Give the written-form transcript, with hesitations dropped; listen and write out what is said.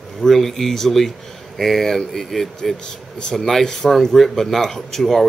really easily, and it's a nice firm grip, but not too hard.